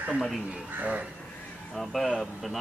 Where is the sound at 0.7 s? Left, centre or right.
Right.